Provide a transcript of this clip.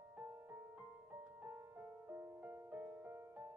(no speech)